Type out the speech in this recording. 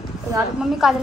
यार मम्मी काजल।